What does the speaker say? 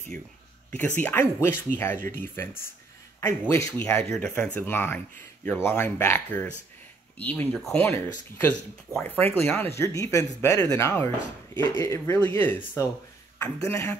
You. Because, see, I wish we had your defense. I wish we had your defensive line, your linebackers, even your corners. Because, quite frankly, honest, your defense is better than ours. It really is. So I'm going to have